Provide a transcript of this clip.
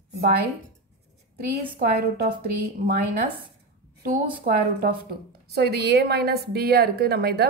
By 3 square root of 3 minus 2 square root of 2. So இது a minus b இருக்குது. நம்ம இதை